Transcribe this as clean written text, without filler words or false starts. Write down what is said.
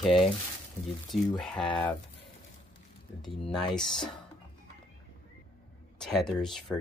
Okay, you do have the nice tethers for